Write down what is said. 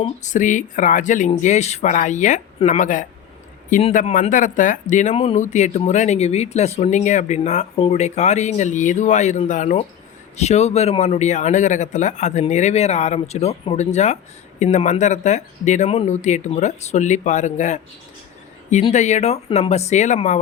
ஓம் ஸ்ரீ ராஜலிங்கேஸ்வராய நமக. இந்த மந்திரத்தை தினமும் 108 முறை நீங்கள் வீட்டில் சொன்னீங்க அப்படின்னா உங்களுடைய காரியங்கள் எதுவாக இருந்தாலும் சிவபெருமானுடைய அனுகிரகத்தில் அது நிறைவேற ஆரம்பிச்சிடும். முடிஞ்சால் இந்த மந்திரத்தை தினமும் 108 முறை சொல்லி பாருங்கள். இந்த இடம் நம்ம சேலம் மாவட்டம்.